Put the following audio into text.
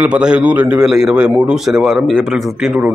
15, 2023 శనివారం, ఏప్రిల్ 15.